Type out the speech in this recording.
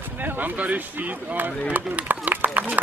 Mám tady štít a jednu ručku.